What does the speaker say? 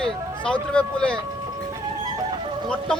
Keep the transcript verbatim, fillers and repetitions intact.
సావిత్రిబాయి పూలే మొట్ట.